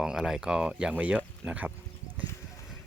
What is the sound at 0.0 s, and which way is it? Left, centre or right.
Speech, centre.